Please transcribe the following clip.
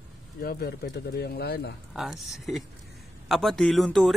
Ya biar beda dari yang lain lah. Asik. Apa dilunturi?